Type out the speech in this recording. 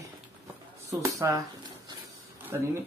Susah. Dan ini.